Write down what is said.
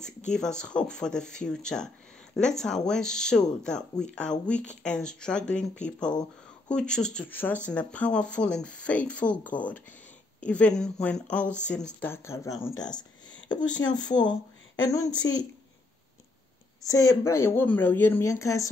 Give us hope for the future. Let our words show that we are weak and struggling people who choose to trust in a powerful and faithful God, even when all seems dark around us. Ebusuafoɔ, ɛno nti sɛ berɛ a yɛwɔ mmerɛwyɛ no mu, yɛnkae sɛ.